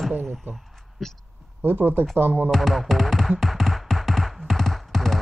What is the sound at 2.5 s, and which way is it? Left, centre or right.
Music, centre.